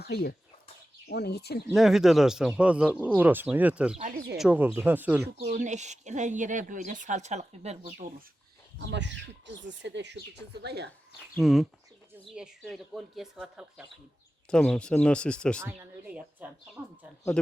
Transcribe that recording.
Hayır. Onun için Ne fidelersen fazla uğraşma yeter. Alice, Çok oldu. Ha söyle. şu güneş gelen yere böyle salçalık biber burada olur. Ama şu cızısı da şu bir cızı var ya. Hı. Şu bir cızıya şöyle gölgeye salatalık yapayım. Tamam, sen nasıl istersen. Aynen öyle yapacağım. Tamam mı canım? Hadi.